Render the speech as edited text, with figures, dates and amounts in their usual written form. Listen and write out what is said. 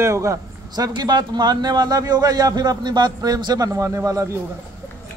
होगा, सबकी बात मानने वाला भी होगा या फिर अपनी बात प्रेम से मनवाने वाला भी होगा।